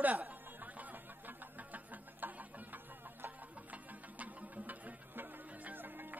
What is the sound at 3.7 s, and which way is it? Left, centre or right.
Music, right.